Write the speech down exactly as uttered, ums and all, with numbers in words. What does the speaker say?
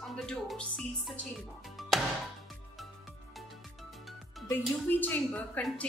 On the door seals the chamber. The U V chamber contains